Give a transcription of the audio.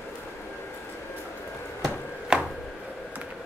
(no speech)